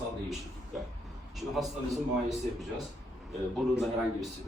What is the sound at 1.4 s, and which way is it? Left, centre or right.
Speech, centre.